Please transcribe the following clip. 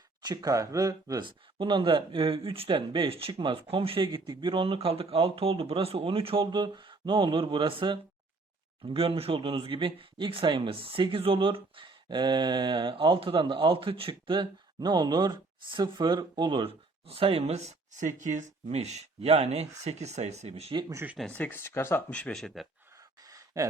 Çıkarırız. Bundan da 3'ten 5 çıkmaz. Komşuya gittik. 1 onluk aldık. 6 oldu. Burası 13 oldu. Ne olur burası? Görmüş olduğunuz gibi ilk sayımız 8 olur. 6'dan da 6 çıktı. Ne olur? 0 olur. Sayımız 8'miş. Yani 8 sayısıymış. 73'ten 8 çıkarsa 65 eder. Evet.